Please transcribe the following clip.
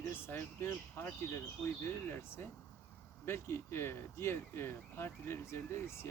Saygı duyan partilere oy verirlerse belki diğer partiler üzerinde de.